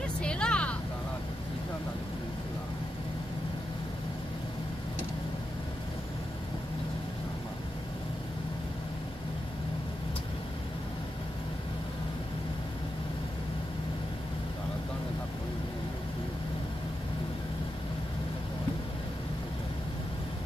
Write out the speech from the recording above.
是谁了？咋了？机票咋就不能去了？你这是啥嘛？咋了？当着他朋友面又哭又哭，是不是？不好意思，是不是？